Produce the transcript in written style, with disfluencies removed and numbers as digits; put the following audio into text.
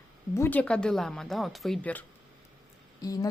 Будь-яка дилема, да, от вибір. І на